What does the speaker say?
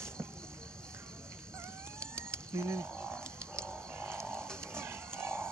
នេះនេះ។